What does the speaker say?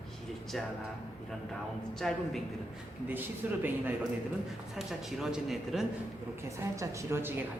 일자나 이런 라운드 짧은 뱅들은. 근데 시스루 뱅이나 이런 애들은 살짝 길어진 애들은 이렇게 살짝 길어지게 갈.